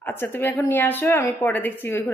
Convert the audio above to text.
আচ্ছা, তুমি এখন নিয়ে আসো, আমি পরে দেখছি ওই ঘরে।